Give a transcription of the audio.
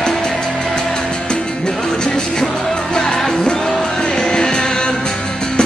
No, just come back running.